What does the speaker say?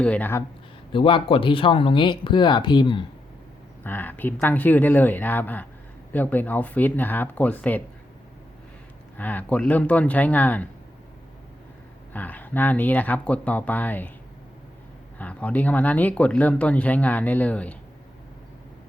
เลยนะครับ หรือว่ากดที่ช่องตรงนี้เพื่อพิมพ์ พิมพ์ตั้งชื่อได้เลยนะครับเลือกเป็น Office นะครับ กดเสร็จ กดเริ่มต้นใช้งาน หน้านี้นะครับ กดต่อไป พอดิ้งเข้ามาหน้านี้กดเริ่มต้นใช้งานได้เลย